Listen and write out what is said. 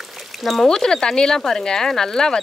நம்ம ஊற்றுன தண்ணியெல்லாம் பாருங்க நல்லா.